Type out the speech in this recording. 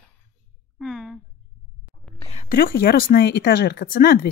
Трехъярусная этажерка. Цена